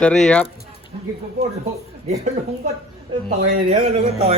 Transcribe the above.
ตอรี่ครับ กินข้าวโพดลุงเดี๋ยวลุงก็ต่อยเดี๋ยวลุงก็ต่อย